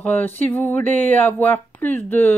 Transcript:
Si vous voulez avoir plus de